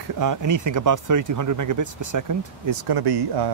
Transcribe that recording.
Anything above 3200 megabits per second is going to be